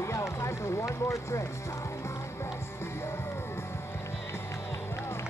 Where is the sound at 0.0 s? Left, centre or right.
Left.